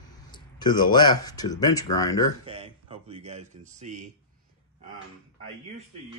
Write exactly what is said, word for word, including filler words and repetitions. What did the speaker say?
To the left, to the bench grinder. Okay, hopefully you guys can see. Um, I used to use